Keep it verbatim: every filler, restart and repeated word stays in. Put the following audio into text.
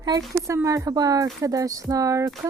Herkese merhaba arkadaşlar.